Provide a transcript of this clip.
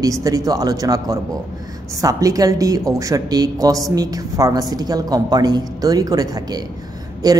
বিস্তারিত আলোচনা করব। সাপ্লিক্যাল ডি ঔষধটি cosmic pharmaceutical company তৈরি করে থাকে। এর